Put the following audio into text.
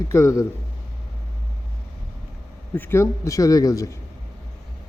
Dikkat edelim. Üçgen dışarıya gelecek.